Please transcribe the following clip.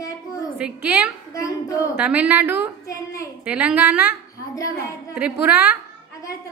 Sikkim, Tamil Nadu, Chennai, Telangana, Hyderabad, Tripura.